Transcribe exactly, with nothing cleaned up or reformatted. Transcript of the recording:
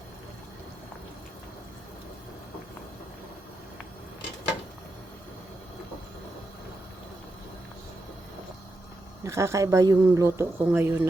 Nakakaiba yung luto ko ngayon.